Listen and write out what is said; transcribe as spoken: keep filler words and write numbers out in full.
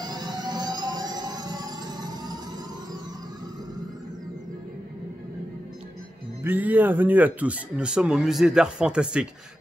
Bienvenue à tous, nous sommes au musée d'art fantastique.